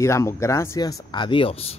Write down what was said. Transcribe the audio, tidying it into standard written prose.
Y damos gracias a Dios.